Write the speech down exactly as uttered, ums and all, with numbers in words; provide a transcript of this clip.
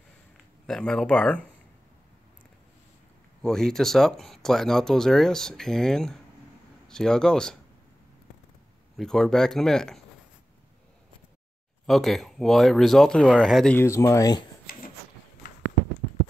That metal bar. We'll heat this up, flatten out those areas, and see how it goes. Record back in a minute. Okay, well, it resulted where I had to use my